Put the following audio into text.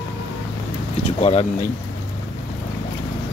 কিছু করার নেই।